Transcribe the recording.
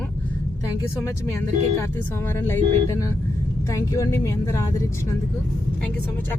Thank you so much మీ అందరికీ. కార్తీక సోమవారం live పెట్టాను. Thank you అండి మీ అందరు ఆదరించినందుకు. Thank you so much.